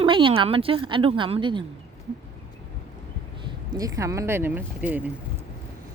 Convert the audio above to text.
ไม่ยังงำมันเชื่ออันดูงำมันดิหนึ่ง ยี่ขำมันเลยเนี่ยมันขี้ดื้อเนี่ย